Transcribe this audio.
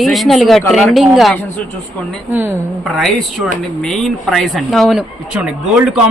Traditional గా, trending గా. చూసుకోండి. ప్రైస్ చూడండి, మెయిన్ ప్రైస్ అండి. ఇచ్చోండి గోల్డ్.